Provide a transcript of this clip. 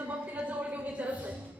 बाप तिला जवळ घेऊन विचारत नाही.